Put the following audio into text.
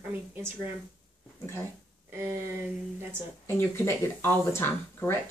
I mean Instagram. Okay. And that's it. And you're connected all the time, correct?